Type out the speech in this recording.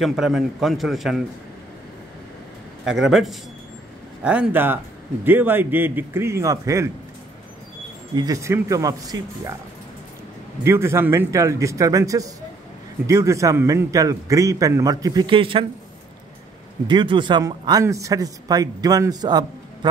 Temperament consolation aggravates, and the day by day decreasing of health is a symptom of sepia. Due to some mental disturbances, due to some mental grief and mortification, due to some unsatisfied demands of